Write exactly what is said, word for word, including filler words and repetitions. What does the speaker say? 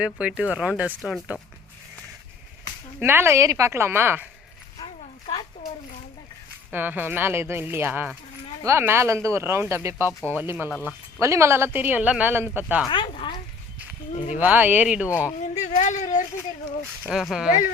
போயிட்டு ஒரு ரவுண்ட் அடிச்சுட்டு வந்துட்டோம். மேலே ஏறி பார்க்கலாமா? காற்று வருங்க. ஆஹா, மேலே எதுவும் இல்லையா? வா, மேலேருந்து ஒரு ரவுண்ட் அப்படியே பார்ப்போம். வள்ளிமலைலாம் வள்ளிமலைலாம் தெரியும்ல மேலேருந்து பார்த்தா? சரி வா, ஏறிடுவோம். இங்கிருந்து வேலூர் வரைக்கும் தெரியும். ஆஹா.